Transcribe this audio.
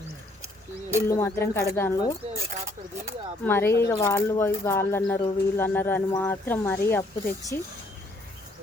ఇల్లు మాత్రం కడదాను. మరీ ఇక వాళ్ళు వాళ్ళు అన్నారు, వీళ్ళు అన్నారు అని మాత్రం మరీ అప్పు తెచ్చి.